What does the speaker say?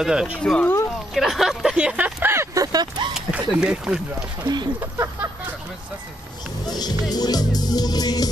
Krata, jā.